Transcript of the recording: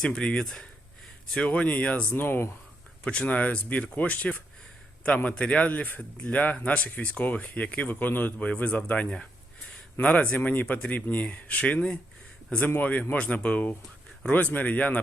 Всім привіт! Сьогодні я знову починаю збір коштів та матеріалів для наших військових, які виконують бойові завдання. Наразі мені потрібні шини зимові, можна БУ. Розміри я